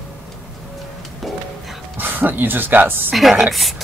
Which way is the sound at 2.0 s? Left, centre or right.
Right.